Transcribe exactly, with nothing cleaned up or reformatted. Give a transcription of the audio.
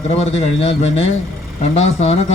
ചക്രവർത്തി കഴിഞ്ഞാൽ പിന്നെ രണ്ടാം സ്ഥാനക്കാർ.